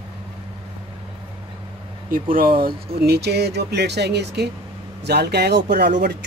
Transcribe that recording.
ये पूरा नीचे जो प्लेट्स आएंगे इसके जाल का आएगा, ऊपर ऑल ओवर।